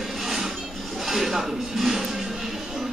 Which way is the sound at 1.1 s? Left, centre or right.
Centre.